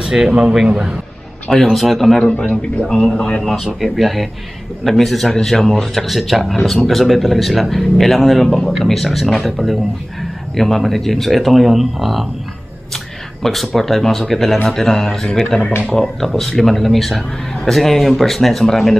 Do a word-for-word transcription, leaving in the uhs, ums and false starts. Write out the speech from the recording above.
Si Ma'am Wing ba? Ayun, so ito meron pa yung bigla ang ano ngayon mga suki, biyahe. Nag-message sa akin si Amor tsaka si Cha. Halos magkasabay talaga sila. Kailangan nilang bangko at lamesa kasi namatay pala yung, yung mama ni James. So ito ngayon, um, mag-support tayo mga suki, dala natin ng fifty na bangko tapos lima na lamesa. Kasi ngayon yung first night, so marami na.